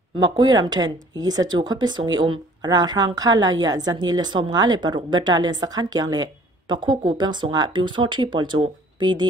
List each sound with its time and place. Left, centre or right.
0.2 s speech: centre